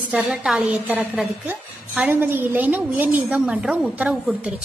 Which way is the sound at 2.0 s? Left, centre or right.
Right.